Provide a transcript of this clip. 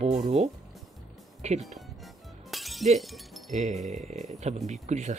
ボールを蹴ると。で、多分びっくりさ